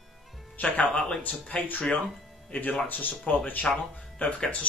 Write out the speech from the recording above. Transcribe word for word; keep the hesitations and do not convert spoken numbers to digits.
Check out that link to Patreon if you'd like to support the channel. Don't forget to